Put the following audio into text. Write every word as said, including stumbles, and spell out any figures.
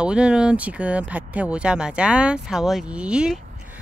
오늘은 지금 밭에 오자마자 사월 이일.